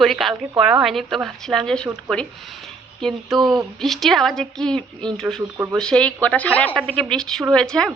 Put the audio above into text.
করি, কালকে করা হয়নি, তো ভাবছিলাম যে শ্যুট করি, কিন্তু বৃষ্টির আওয়াজে কি ইন্ট্রো শ্যুট করবো। সেই কটা 8:30টার দিকে বৃষ্টি শুরু হয়েছে।